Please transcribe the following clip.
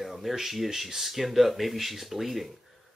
There she is. She's skinned up. Maybe she's bleeding.